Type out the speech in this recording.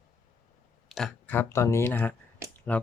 อ่ะครับ ตอนนี้นะฮะ เรา